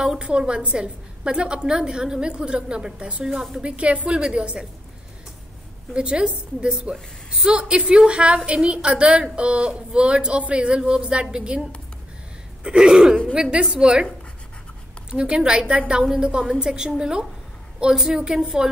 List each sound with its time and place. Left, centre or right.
0.0 s a woman's voice: centre
3.3 s a woman's voice: centre
3.6 s a woman's voice: right
5.9 s a woman's voice: centre
12.6 s a woman's voice: centre
15.0 s a woman's voice: centre